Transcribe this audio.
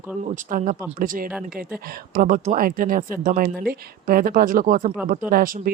ఉచితంగా పంపిణీ చేయడానికైతే ప్రభుత్వం అయితే సిద్ధమైందండి. పేద ప్రజల కోసం ప్రభుత్వం రేషన్.